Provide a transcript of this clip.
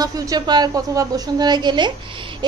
Future park অথবা বসুন্ধরায় গেলে।